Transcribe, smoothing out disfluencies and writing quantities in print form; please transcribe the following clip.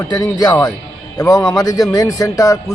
Training দেওয়া হয় এবং আমাদের যে মেন সেন্টার।